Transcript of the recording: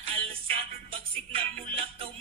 Alsa, pagsigna mo lakaw.